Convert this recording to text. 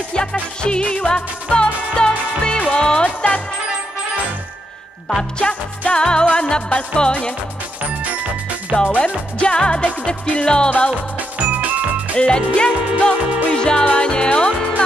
Jakaś siła, bo to było tak. Babcia stała na balkonie, dołem dziadek defilował. Ledwie go ujrzała, nie.